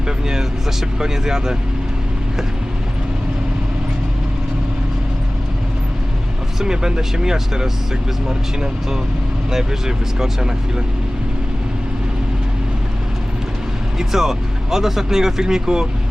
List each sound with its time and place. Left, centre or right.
0.9 s speech: centre
6.6 s speech: centre
14.0 s speech: centre